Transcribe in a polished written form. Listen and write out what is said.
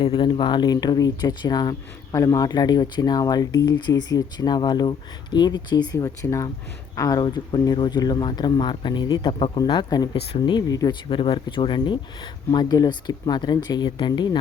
లేదు కానీ వాళ్ళు ఇంటర్వ్యూ ఇచ్చి వచ్చినా, వాళ్ళు మాట్లాడి వచ్చినా, వాళ్ళు డీల్ చేసి వచ్చినా, వాళ్ళు ఏది చేసి వచ్చినా ఆ రోజు కొన్ని రోజుల్లో మాత్రం మార్పు అనేది తప్పకుండా కనిపిస్తుంది. వీడియో చివరి వరకు చూడండి, మధ్యలో స్కిప్ మాత్రం చేయొద్దండి.